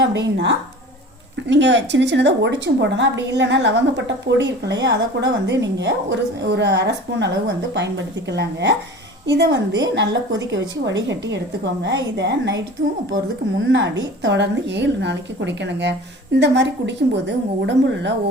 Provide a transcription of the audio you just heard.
அப்படின்னா நீங்கள் சின்ன சின்னதாக ஒடிச்சும் போடலாம். அப்படி இல்லைன்னா லவங்கப்பட்ட பொடி இருக்கு இல்லையா, அதை கூட வந்து நீங்கள் ஒரு அரை ஸ்பூன் அளவு வந்து பயன்படுத்திக்கலாங்க. இதை வந்து நல்லா கொதிக்க வச்சு வடிகட்டி எடுத்துக்கோங்க. இதை நைட்டு தூங்க போகிறதுக்கு முன்னாடி தொடர்ந்து 7 நாளைக்கு குடிக்கணுங்க. இந்த மாதிரி குடிக்கும்போது உங்கள் உடம்புல உள்ள